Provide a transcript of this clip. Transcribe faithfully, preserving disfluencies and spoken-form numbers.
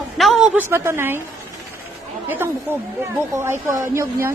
Nauubos ba to, Nay? Itong buko, buko ay ko, nyog niya.